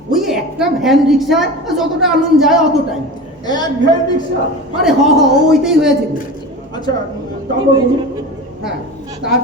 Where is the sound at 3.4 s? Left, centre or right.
Centre.